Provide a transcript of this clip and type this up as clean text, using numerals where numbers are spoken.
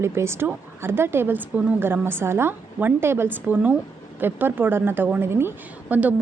Paste, ಅರ್ಧ table spoon garam masala, 1 table spoon pepper ಪೌಡರ್ನ ತೊಗೊಂಡಿದ್ದೀನಿ. ಒಂದು.